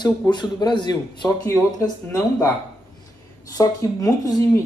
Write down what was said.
Seu curso do Brasil, só que outras não dá. Só que muitos